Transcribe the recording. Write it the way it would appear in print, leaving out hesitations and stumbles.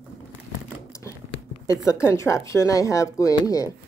It's a contraption I have going here.